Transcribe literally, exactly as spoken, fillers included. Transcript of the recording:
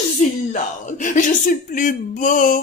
Je suis là, je suis plus beau.